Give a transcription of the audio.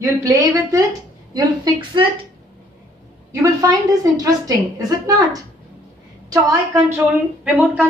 You'll play with it, you'll fix it. You will find this interesting, is it not? Toy control, remote control.